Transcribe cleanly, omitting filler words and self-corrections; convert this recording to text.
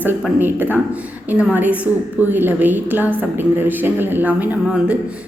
பண்ணிட்டு தான் இந்த மாதிரி சூப்பு இல்லை வெயிட் லாஸ் அப்படிங்கிற விஷயங்கள் எல்லாமே நம்ம வந்து.